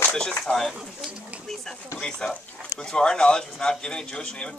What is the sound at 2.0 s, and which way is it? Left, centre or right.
A man's voice, centre.